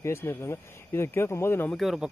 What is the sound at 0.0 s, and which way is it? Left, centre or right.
Speech, left.